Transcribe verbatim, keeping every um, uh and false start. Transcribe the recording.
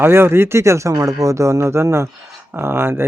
ಯಾವ್ಯಾವ ರೀತಿ ಕೆಲಸ ಮಾಡ್ಬೋದು ಅನ್ನೋದನ್ನು.